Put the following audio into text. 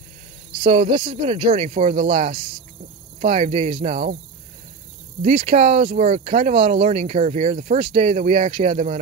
So this has been a journey for the last 5 days now. These cows were kind of on a learning curve here. The first day that we actually had them on